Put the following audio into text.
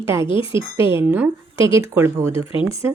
ನೀಟಾಗಿ ಸಿಪ್ಪೆಯನ್ನು ತೆಗೆದುಕೊಳ್ಬಹುದು ಫ್ರೆಂಡ್ಸ್.